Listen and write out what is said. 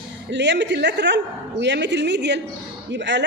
اللي يمت ال lateral ويمت ال medial. يبقى.